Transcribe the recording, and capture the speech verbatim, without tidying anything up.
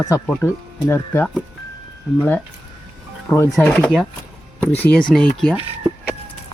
Support നിലനിർത്തുക, നമ്മളെ പ്രോത്സാഹിപ്പിക്കുക, കൃഷിയെ സ്നേഹിക്കുക.